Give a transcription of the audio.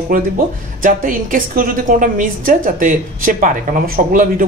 করে দিব, যাতে ইনকেস কেউ যদি কোনোটা মিস যায় যাতে সে পারে, কারণ আমার সবগুলো ভিডিও।